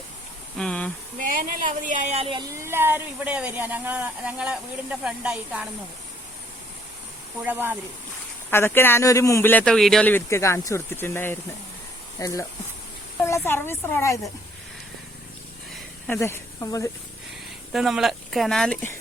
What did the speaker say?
വേനൽ അവധിയായാലും എല്ലാരും ഇവിടെ വരിക. ഞങ്ങളെ വീടിന്റെ ഫ്രണ്ടായി കാണുന്നത് പുഴ മാതിരി. അതൊക്കെ ഞാനൊരു മുമ്പിലത്തെ വീഡിയോയിൽ ഇവർക്ക് കാണിച്ചു കൊടുത്തിട്ടുണ്ടായിരുന്നു എല്ലാം. ഉള്ള സർവീസ് റോഡായത്. അതെ, ഇത് നമ്മളെ കനാല്.